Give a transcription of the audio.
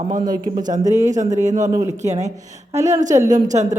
അമ്മ നോക്കുമ്പോൾ ചന്ദ്രേ ചന്ദ്രേ എന്ന് പറഞ്ഞ് വിളിക്കുകയാണേ. അതിലാണ് ചെല്ലും ചന്ദ്ര.